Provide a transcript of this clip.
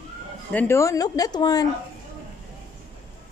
Dondon, look that one.